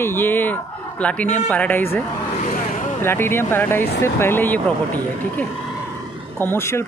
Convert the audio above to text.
ये platinum paradise है। Platinum paradise से पहले ये प्रॉपर्टी है, ठीक है। कमर्शियल।